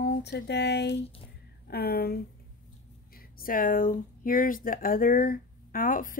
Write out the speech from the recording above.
Today. So here's the other outfit.